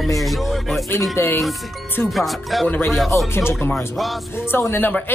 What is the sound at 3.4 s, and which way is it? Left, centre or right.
Speech, left.